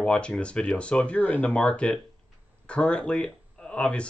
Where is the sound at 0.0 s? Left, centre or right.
Left.